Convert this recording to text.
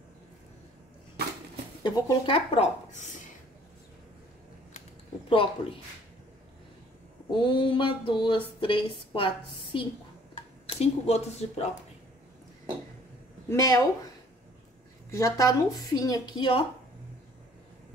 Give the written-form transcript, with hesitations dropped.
Eu vou colocar própolis. O própolis. Uma, duas, três, quatro, cinco. 5 gotas de própolis. Mel, já tá no fim aqui, ó.